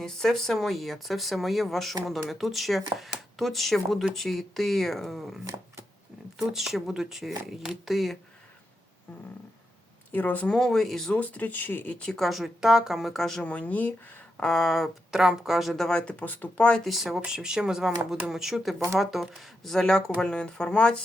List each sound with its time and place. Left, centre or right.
0.0 s speech: centre
6.5 s speech: centre
10.1 s speech: left
10.5 s speech: centre
11.2 s speech: left
11.9 s speech: centre
12.2 s speech: centre
13.4 s speech: centre
14.4 s speech: centre; by 16.6 s left
16.8 s speech: centre